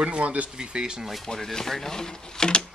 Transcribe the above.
Wouldn't want this to be facing like what it is right now.